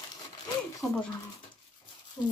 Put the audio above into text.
O Boże.